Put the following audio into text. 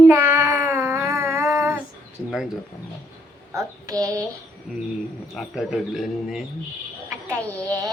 చిన్నగా చెప్పమ్మా. ఓకే. అక్క ఎక్కడికి వెళ్ళింది? అక్కయ్యే.